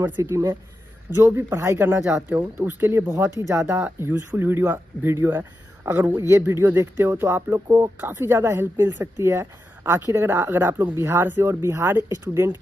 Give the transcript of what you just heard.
University में जो भी पढ़ाई करना चाहते हो तो उसके लिए बहुत ही ज़्यादा यूज़फुल वीडियो है। अगर ये वीडियो देखते हो तो आप लोग को काफ़ी ज़्यादा हेल्प मिल सकती है। आखिर अगर आप लोग बिहार से और बिहार स्टूडेंट।